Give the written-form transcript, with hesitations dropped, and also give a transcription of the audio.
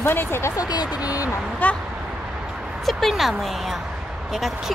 이번에 제가 소개해드릴 나무가 칡불나무예요. 얘가